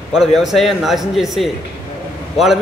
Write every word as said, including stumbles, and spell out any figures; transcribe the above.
వాళ్ళ వ్యవసాయాన్ని నాశనం చేసి వాళ్ళ.